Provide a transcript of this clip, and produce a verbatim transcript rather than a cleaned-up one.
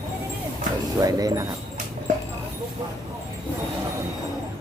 สวยๆเลยนะครับ